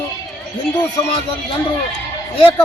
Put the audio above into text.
ಹಿಂದೂ ಸಮಾಜದ ಜನರು ಏಕ.